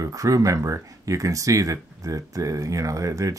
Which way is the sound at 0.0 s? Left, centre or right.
Right.